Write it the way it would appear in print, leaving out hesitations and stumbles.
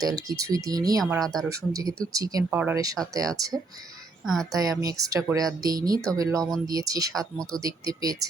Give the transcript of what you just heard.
তেল কিছুই দিইনি। আমার আদা রসুন যেহেতু চিকেন পাউডারের সাথে আছে, তাই আমি এক্সট্রা করে আর দিইনি। তবে লবণ দিয়েছি স্বাদ মতো, দেখতে পেয়েছি।